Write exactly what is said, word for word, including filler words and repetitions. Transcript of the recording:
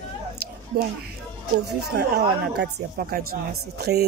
Bon, kovivre awa na kati ya Pakadjuma, c'est très.